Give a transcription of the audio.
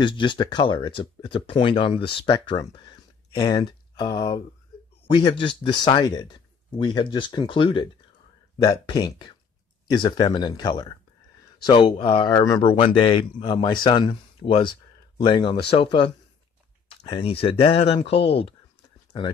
Is just a color. It's a point on the spectrum. And we have just decided, we have just concluded that pink is a feminine color. So I remember one day my son was laying on the sofa and he said, "Dad, I'm cold." And I